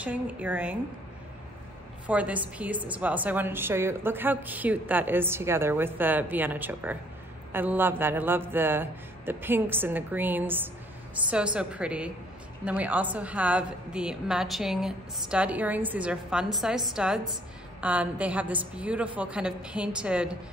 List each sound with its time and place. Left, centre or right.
0.0 s a woman's voice: centre
2.0 s a woman's voice: centre